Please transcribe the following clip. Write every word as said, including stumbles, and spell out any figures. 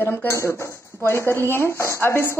गर्म कर बॉईल कर लिए हैं। अब इसको।